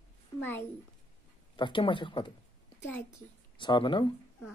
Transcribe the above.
مَے۔ تَتھ کیٛاہ مَتھکھ پَتہٕ؟ چاچی۔ صابن ہو؟